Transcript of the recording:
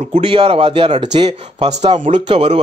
குடியார வாத்தியார் நடிச்சு ஃபர்ஸ்டா முழுக்க வருவார்.